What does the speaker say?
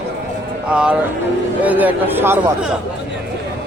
আর এই যে একটা ষাঁড় বাচ্চা।